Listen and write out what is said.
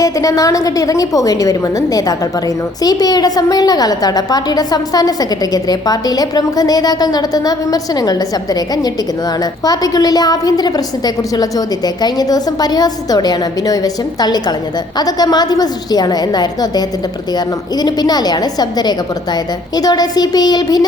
അദ്ദേഹത്തിന് നാണം കെട്ടി ഇറങ്ങിപ്പോകേണ്ടി വരുമെന്നും നേതാക്കൾ പറയുന്നു. സിപിഐയുടെ സമ്മേളന കാലത്താണ് പാർട്ടിയുടെ സംസ്ഥാന സെക്രട്ടറിക്കെതിരെ പാർട്ടിയിലെ പ്രമുഖ നേതാക്കൾ നടത്തുന്ന വിമർശനങ്ങളുടെ ശബ്ദരേഖ ഞെട്ടിക്കുന്നതാണ്. പാർട്ടിക്കുള്ളിലെ ആഭ്യന്തര പ്രശ്നത്തെക്കുറിച്ചുള്ള ചോദ്യത്തെ കഴിഞ്ഞ ദിവസം പരിഹാസത്തോടെയാണ് ബിനോയ് വിശ്വം തള്ളിക്കളഞ്ഞത്. അതൊക്കെ മാധ്യമ സൃഷ്ടിയാണ് എന്നായിരുന്നു അദ്ദേഹത്തിന്റെ പ്രതികരണം. ഇതിനു പിന്നാലെയാണ് ശബ്ദരേഖ പുറത്തായത്. ഇതോടെ സിപിഐയിൽ ഭിന്ന